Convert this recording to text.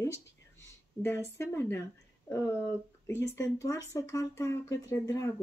De asemenea, este întoarsă cartea către dragoste.